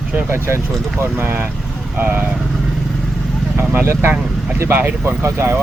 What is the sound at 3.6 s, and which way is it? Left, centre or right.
Speech, right.